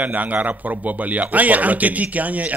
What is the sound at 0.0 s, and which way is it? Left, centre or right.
A man's voice, right.